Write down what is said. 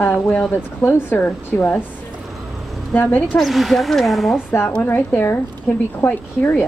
whale that's closer to us. Now, many times these younger animals, that one right there, can be quite curious.